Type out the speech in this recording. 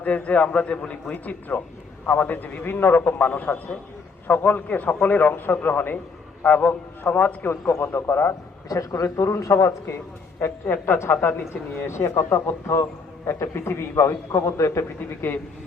যে আমরা যে বলি বৈচিত্র্য, আমাদের যে বিভিন্ন রকম মানুষ আছে, সকলকে সকলের অংশগ্রহণে এবং সমাজকে ঐক্যবদ্ধ করা, বিশেষ করে তরুণ সমাজকে একটা ছাতার নিচে নিয়ে এসে একতাবদ্ধ একটা পৃথিবী বা ঐক্যবদ্ধ একটা পৃথিবীকে।